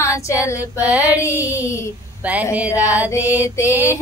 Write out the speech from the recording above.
चल पड़ी, पहरा देते।